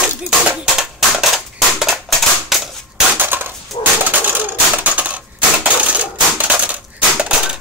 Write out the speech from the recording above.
(no speech)